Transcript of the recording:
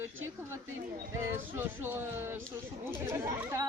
Очікувати, що буде результат.